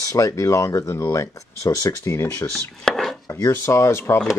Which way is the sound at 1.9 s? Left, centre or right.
Left.